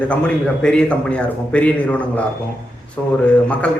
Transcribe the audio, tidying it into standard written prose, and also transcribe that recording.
இந்த கம்பெனி மிக பெரிய கம்பெனியாக இருக்கும், பெரிய நிறுவனங்களாக இருக்கும். ஸோ ஒரு மக்கள்.